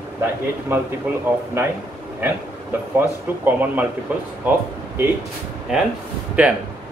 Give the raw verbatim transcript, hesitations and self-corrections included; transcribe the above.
The eight multiple of nine and the first two common multiples of eight and ten.